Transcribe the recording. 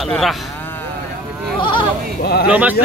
Lurah. Loh, Mas.